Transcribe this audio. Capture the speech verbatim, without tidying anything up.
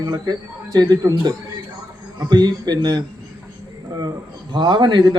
കാര്യങ്ങളൊക്കെ ചെയ്തിട്ടുണ്ട്. അപ്പോൾ ഈ പിന്നെ ആ, ഭാവന ഇതിന്റെ.